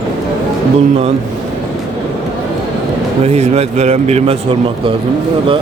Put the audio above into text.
Bulunan ve hizmet veren birime sormak lazım. Burada.